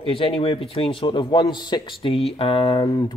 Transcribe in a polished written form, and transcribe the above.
Is anywhere between sort of 160 and